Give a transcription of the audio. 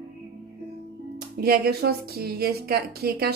Il y a quelque chose qui est caché.